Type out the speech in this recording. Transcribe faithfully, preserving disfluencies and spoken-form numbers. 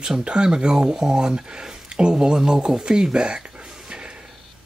Some time ago on global and local feedback.